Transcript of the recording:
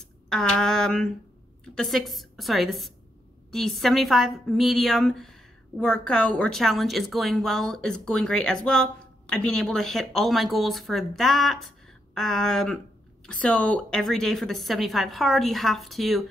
The 75 medium workout or challenge is going well, is going great as well. I've been able to hit all my goals for that. So every day for the 75 hard, you have to